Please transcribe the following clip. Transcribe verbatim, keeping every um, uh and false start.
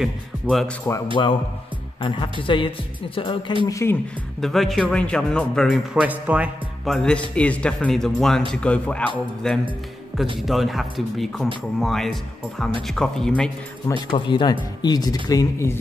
Works quite well, and have to say it's it's an okay machine. The Vertuo range I'm not very impressed by, but this is definitely the one to go for out of them, because you don't have to be compromised of how much coffee you make, how much coffee you don't. Easy to clean, easy.